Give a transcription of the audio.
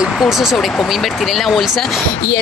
Curso sobre cómo invertir en la bolsa y